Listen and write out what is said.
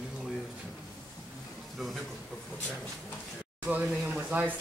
Godine imamo zaista.